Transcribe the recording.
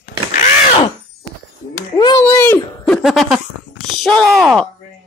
Ah! Really? Shut up!